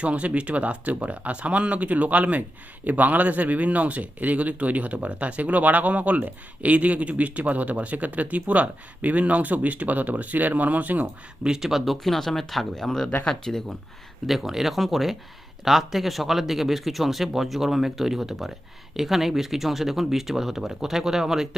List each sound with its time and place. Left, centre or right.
0.0 s speech: right
11.4 s speech: centre
12.0 s speech: centre
14.3 s speech: centre